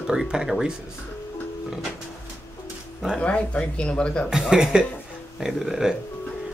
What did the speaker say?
3 pack of Reese's. Right? Right, 3 peanut butter cups. I ain't do that.